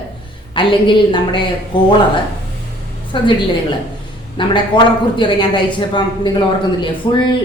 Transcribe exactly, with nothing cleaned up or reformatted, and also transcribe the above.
അല്ലെങ്കിൽ നമ്മുടെ കോളറ് ശ്രദ്ധിച്ചിട്ടില്ലേ നിങ്ങൾ? നമ്മുടെ കോളർ കുർത്തിയൊക്കെ ഞാൻ തയ്ച്ചപ്പം നിങ്ങൾ ഓർക്കുന്നില്ലേ, ഫുൾ.